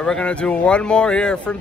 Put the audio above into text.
We're gonna do one more here from